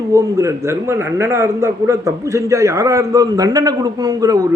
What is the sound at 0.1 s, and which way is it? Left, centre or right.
A man's voice, centre.